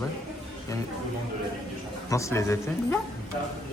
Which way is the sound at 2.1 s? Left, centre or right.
Centre.